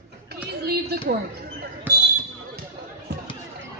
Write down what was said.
Please leave the court.